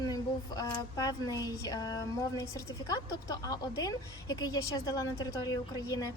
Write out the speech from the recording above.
Був певний мовний сертифікат, тобто А1, який я ще здала на території України.